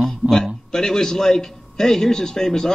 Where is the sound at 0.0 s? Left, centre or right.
Centre.